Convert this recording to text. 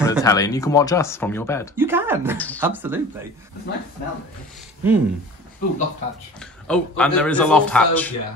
The telly, and you can watch us from your bed. You can, absolutely. It's nice smell here. Ooh, loft hatch. Oh, and there is a loft hatch. Yeah.